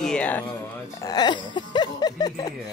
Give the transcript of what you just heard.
Yeah.